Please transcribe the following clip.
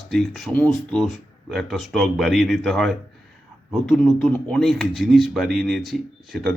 সমস্ত একটা স্টক বাড়িয়ে নিতে হয়। নতুন নতুন অনেক জিনিস বাড়িয়ে নিয়েছি, সেটা।